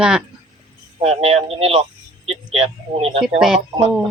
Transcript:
ละ เออ แม่น อยู่ในล็อก 18 คู่นี่นะ 18 คู่